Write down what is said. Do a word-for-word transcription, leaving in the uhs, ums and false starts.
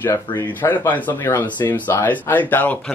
Jeffree, and try to find something around the same size. I think that'll